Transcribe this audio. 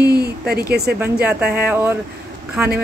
तरीके से बन जाता है और खाने में।